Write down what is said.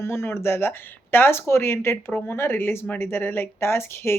ನೋಡಿದಾಗ task oriented ಪ್ರೋಮೋನ release ಮಾಡಿದ್ದಾರೆ. Like task ಹೇಗೆ.